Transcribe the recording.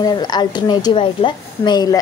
Alternative ആയിട്ടുള്ള mail.